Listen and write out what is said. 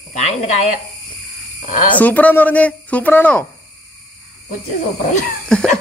കായുണ്ട് കായ. സൂപ്പറാന്ന് പറഞ്ഞേ, സൂപ്പറാണോ? കൊച്ചു സൂപ്പർ.